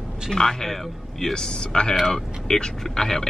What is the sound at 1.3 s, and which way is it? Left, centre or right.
Speech, left.